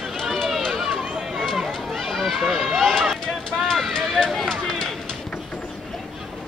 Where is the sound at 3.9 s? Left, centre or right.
Centre.